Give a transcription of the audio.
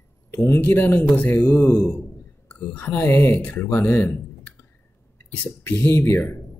동기라는 것의 그 하나의 결과는 is behavior.